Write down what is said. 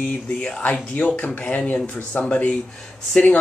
The ideal companion for somebody sitting